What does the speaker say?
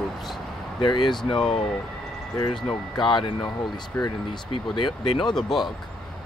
There is no God and no Holy Spirit in these people. They know the book.